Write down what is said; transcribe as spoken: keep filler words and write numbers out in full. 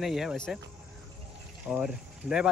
नहीं है वैसे। और ले।